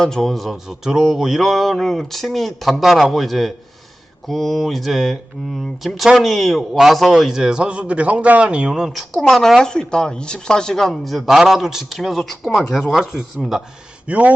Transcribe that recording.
좋은 선수 들어오고 이런 팀이 단단하고 이제 김천이 와서 이제 선수들이 성장한 이유는 축구만을 할 수 있다. 24시간 이제 나라도 지키면서 축구만 계속 할 수 있습니다.